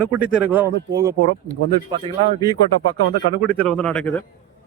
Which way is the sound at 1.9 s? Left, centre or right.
Centre.